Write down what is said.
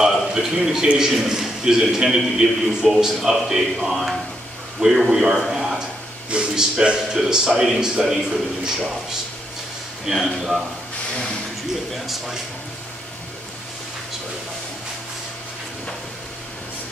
The communication is intended to give you folks an update on where we are at with respect to the siting study for the new shops. And could you advance slide for me? Sorry about that.